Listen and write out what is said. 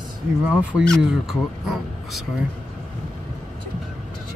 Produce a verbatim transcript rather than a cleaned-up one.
You run for you record. Oh, sorry.